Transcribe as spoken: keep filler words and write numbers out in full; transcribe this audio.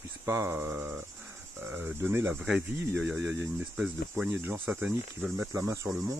Puisse pas euh, euh, donner la vraie vie. Il y a, il y a une espèce de poignée de gens sataniques qui veulent mettre la main sur le monde.